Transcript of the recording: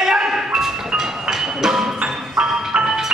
人。